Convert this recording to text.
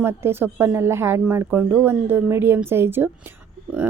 ಮತ್ತು ಸೊಪ್ಪನ್ನೆಲ್ಲ ಆ್ಯಡ್ ಮಾಡಿಕೊಂಡು ಒಂದು ಮೀಡಿಯಮ್ ಸೈಜು.